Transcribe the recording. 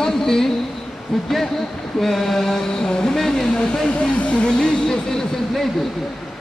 Something to get Romanian authorities to release this innocent lady.